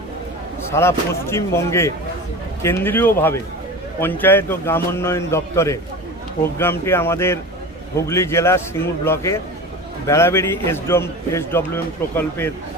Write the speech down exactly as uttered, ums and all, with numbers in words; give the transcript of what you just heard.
সারা পশ্চিমবঙ্গে কেন্দ্রীয়ভাবে পঞ্চায়েত ও গ্রাম উন্নয়ন দপ্তরে প্রোগ্রামটি আমাদের হুগলি জেলার সিঙ্গুর ব্লকে বেড়াবেড়ি এসডম এসডব্লিউএম প্রকল্পের।